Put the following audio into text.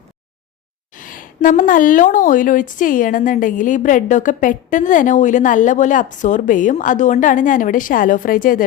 നമ്മൾ നല്ലോണം ഓയിൽ ഒഴിച്ച് ചെയ്യണമെന്നുണ്ടെങ്കിൽ ഈ ബ്രെഡൊക്കെ പെട്ടെന്ന് തന്നെ ഓയിൽ നല്ലപോലെ അബ്സോർബ് ചെയ്യും. അതുകൊണ്ടാണ് ഞാനിവിടെ ഷാലോ ഫ്രൈ ചെയ്തെടുത്തത്.